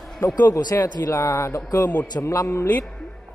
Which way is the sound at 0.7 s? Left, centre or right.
Left.